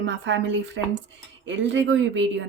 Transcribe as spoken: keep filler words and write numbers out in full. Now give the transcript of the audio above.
ನಿಮ್ಮ family, friends ಎಲ್ರಿಗೂ ಈ ವಿಡಿಯೋ.